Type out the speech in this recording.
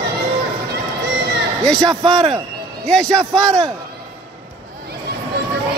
Ieși afară! Ieși afară!